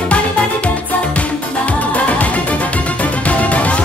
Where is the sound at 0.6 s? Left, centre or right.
Left.